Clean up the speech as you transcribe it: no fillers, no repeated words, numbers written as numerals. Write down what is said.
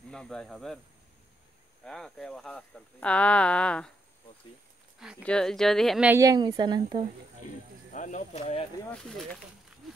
No, vais a ver. Ah, aquella bajada hasta el río. Ah. ¿Oh, sí? Yo dije, me hallé en mi San Antonio. Ah, no, pero allá arriba sí.